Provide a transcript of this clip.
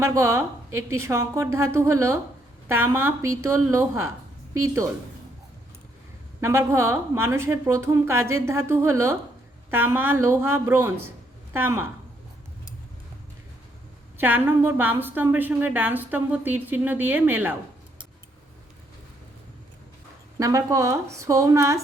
Number গ, একটি সংকর ধাতু হল তামা, পিতল, লোহা, পিতল। নাম্বার ঘ, মানুষের প্রথম কাজের ধাতু হল তামা, লোহা, ব্রোঞ্জ, তামা। 4 নম্বর, বাম স্তম্ভের সঙ্গে ডান স্তম্ভ তীর চিহ্ন দিয়ে মেলাও। নাম্বার ক, ছৌ নাচ।